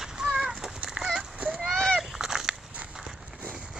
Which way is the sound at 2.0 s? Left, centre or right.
Centre.